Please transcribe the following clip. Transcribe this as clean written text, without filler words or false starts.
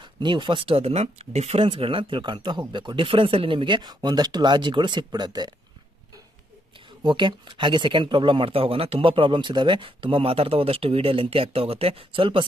ನೀವು ಫಸ್ಟ್ ಅದನ್ನು ಡಿಫ್ರೆನ್ಸ್ಗಳನ್ನ ತಿಳ್ಕೊಳ್ತಾ ಹೋಗಬೇಕು. ಡಿಫ್ರೆನ್ಸಲ್ಲಿ ನಿಮಗೆ ಒಂದಷ್ಟು ಲಾಜಿಕ್ಗಳು ಸಿಕ್ಬಿಡುತ್ತೆ. ಓಕೆ, ಹಾಗೆ ಸೆಕೆಂಡ್ ಪ್ರಾಬ್ಲಮ್ ಮಾಡ್ತಾ ಹೋಗೋಣ. ತುಂಬ ಪ್ರಾಬ್ಲಮ್ಸ್ ಇದ್ದಾವೆ, ತುಂಬ ಮಾತಾಡ್ತಾ ಹೋದಷ್ಟು ವೀಡಿಯೋ ಲೆಂತಿ ಆಗ್ತಾ ಹೋಗುತ್ತೆ. ಸ್ವಲ್ಪ.